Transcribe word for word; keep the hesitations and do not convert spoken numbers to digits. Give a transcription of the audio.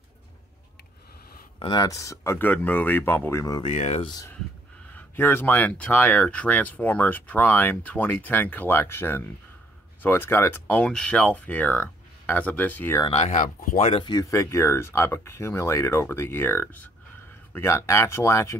And that's a good movie, Bumblebee movie is. Here's my entire Transformers Prime twenty ten collection. So it's got its own shelf here as of this year, and I have quite a few figures I've accumulated over the years. We got actual action